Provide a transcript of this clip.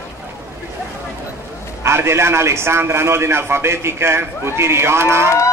Ardelean Alexandra, în ordine alfabetică, Cutiri Ioana.